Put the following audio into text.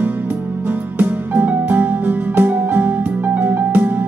(no speech)